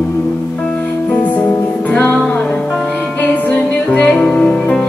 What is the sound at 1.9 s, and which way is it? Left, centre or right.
Music, left.